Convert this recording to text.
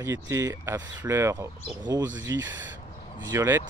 Variété à fleurs rose vif violette.